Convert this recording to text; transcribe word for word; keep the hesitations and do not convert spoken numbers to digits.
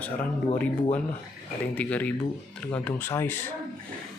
Pasaran dua ribuan lah, ada yang tiga ribu, tergantung size.